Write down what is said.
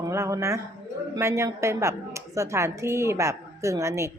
ของเรานะ มันยังเป็นแบบสถานที่แบบกึ่งอเนก